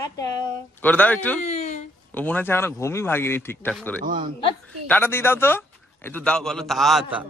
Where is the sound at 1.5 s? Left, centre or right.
Left.